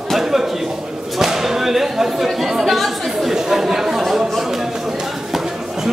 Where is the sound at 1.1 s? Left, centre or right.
Centre.